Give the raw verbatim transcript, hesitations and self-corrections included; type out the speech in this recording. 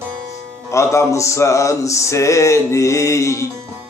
Adamısan seni.